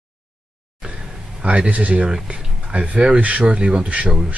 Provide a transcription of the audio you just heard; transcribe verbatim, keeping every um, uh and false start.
Hi, this is Eric. I very shortly want to show you.